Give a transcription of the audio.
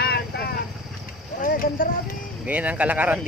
Ganyan ang kalakaran.